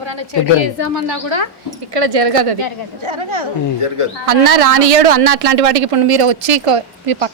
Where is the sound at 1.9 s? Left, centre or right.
Right.